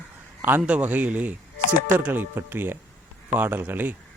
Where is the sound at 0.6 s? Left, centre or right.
Right.